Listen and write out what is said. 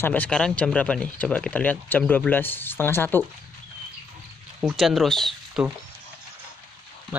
Sampai sekarang jam berapa nih? Coba kita lihat, jam 12, setengah satu. Hujan terus tuh.